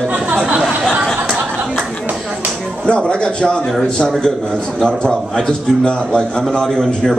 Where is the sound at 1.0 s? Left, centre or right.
Right.